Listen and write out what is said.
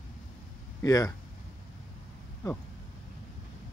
Yeah. Oh.